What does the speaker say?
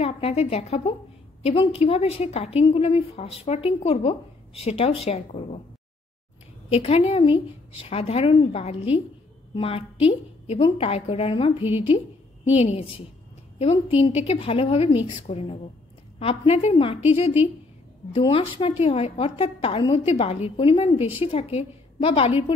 আপনাদের দেখাবো এবং কিভাবে সেই কাটিংগুলো আমি ফার্স্ট পটিং করব সেটাও শেয়ার করব। এখানে আমি সাধারণ বালি, মাটি এবং ট্রাইকোডার্মা ভিরিডি নিয়ে নিয়েছি এবং তিনটেকে ভালোভাবে মিক্স করে নেব। আপনাদের মাটি যদি দোআঁশ মাটি হয়, অর্থাৎ তার মধ্যে বালির পরিমাণ বেশি থাকে বা বালির